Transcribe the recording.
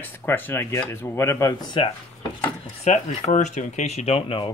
Next question I get is, well, what about set? Well, set refers to, in case you don't know,